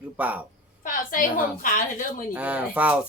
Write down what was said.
หรือเปล่า ฟ้าวใส่ห่มขาวเถอะเด้อมื้อนี้ ฟ้าว